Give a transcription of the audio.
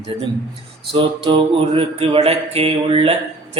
சோத்தோ ஊருக்கு வடக்கே உள்ள.